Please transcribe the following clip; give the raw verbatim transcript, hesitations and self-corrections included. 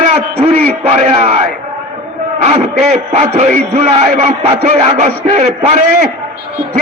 চুরি করে নাই। আজকে পাঁচই জুলাই এবং পাঁচই আগস্টের পরে।